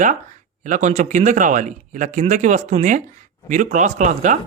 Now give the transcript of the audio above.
ఇలా కొంచెం కిందకి రావాలి. ఇలా కిందకి వస్తూనే మీరు క్రాస్ క్రాస్గా.